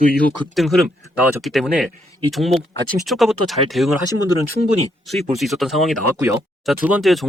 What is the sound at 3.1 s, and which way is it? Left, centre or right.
Speech, centre.